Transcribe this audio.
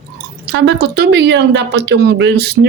Sabi ko, tubig lang dapat yung drinks niyo.